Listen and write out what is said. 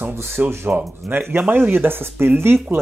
Dos seus jogos, né? E a maioria dessas películas